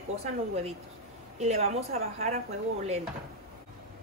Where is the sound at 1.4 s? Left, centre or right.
Centre.